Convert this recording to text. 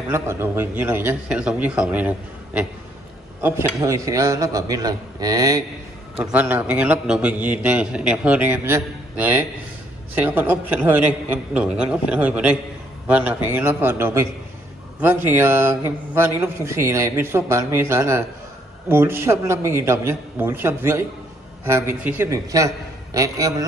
Lắp ở đầu mình như này nhé, sẽ giống như khẩu này này. Này, ốc chặn hơi sẽ lắp ở bên này. Đấy. Còn van nạp anh em lắp đầu mình nhìn này sẽ đẹp hơn anh em nhé. Đấy. Sẽ có con ốc chặn hơi đây, em đổi con ốc chặn hơi vào đây. Van nạp anh em lắp vào đầu mình. Vâng thì cái van inox trung xì này bên shop bán với giá là 450.000 đồng nhé, 450, hàng miễn phí ship kiểm tra. Đấy, em.